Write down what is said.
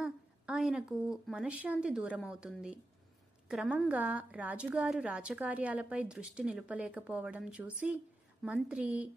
ఆయనకు మనశ్శాంతి దూరమవుతుంది. క్రమంగా రాజుగారు రాజకార్యాలపై దృష్టి నిలుపలేకపోవడం చూసి మంత్రి.